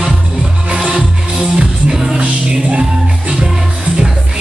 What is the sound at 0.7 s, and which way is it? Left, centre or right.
Music, centre.